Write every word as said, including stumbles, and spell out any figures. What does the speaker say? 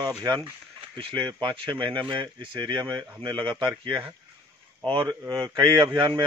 अभियान पिछले पाँच छः महीने में इस एरिया में हमने लगातार किया है और कई अभियान में।